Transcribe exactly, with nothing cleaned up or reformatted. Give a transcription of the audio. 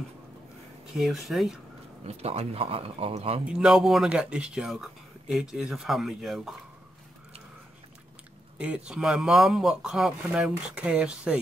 K F C. It's not even hot all the time. You know we want to get this joke. It is a family joke. It's my mum what can't pronounce K F C.